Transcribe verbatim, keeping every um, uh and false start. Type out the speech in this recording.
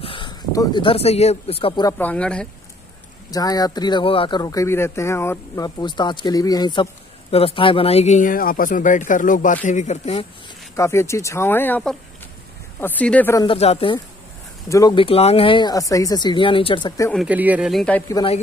तो इधर से ये इसका पूरा प्रांगण है जहाँ यात्री लगभग आकर रुके भी रहते हैं और पूछताछ के लिए भी यहीं सब व्यवस्थाएं बनाई गई हैं। आपस में बैठकर लोग बातें भी करते हैं। काफ़ी अच्छी छाँव है यहाँ पर। और सीधे फिर अंदर जाते हैं। जो लोग विकलांग हैं और सही से सीढ़ियाँ नहीं चढ़ सकते उनके लिए रेलिंग टाइप की बनाई गई।